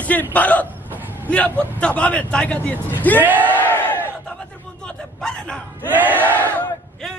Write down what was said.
সেই ভারত নিরাপত্তা ভাবে জায়গা দিয়েছে। ভারত আমাদের বন্ধু হতে পারে না। এই।